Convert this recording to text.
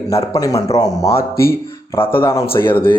நற்பணி மன்றம் மாற்றி ரத்த தானம் செய்கிறது.